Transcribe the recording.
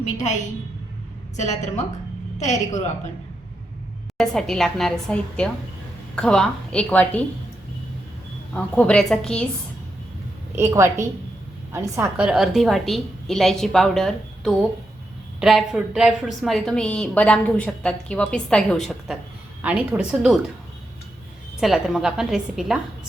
मिठाई. चला तर मग तयारी करू आपण. त्यासाठी लागणारे साहित्य: खवा एक वाटी, खोबऱ्याचा किस एक वाटी आणि साखर अर्धी वाटी, इलायची पावडर, तूप, ड्रायफ्रूट्समध्ये तुम्ही बदाम घेऊ शकतात किंवा पिस्ता घेऊ शकतात आणि थोडंसं दूध. चला तर मग आपण रेसिपीला.